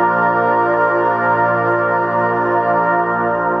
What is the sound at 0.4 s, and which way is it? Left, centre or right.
Music, left.